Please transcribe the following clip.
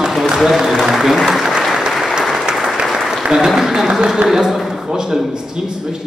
Applaus wert, meine Damen und Herren. Dann danke ich Ihnen an dieser Stelle erstmal für die Vorstellung des Teams, möchte